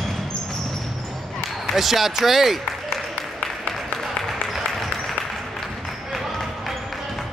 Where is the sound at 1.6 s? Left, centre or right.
Centre.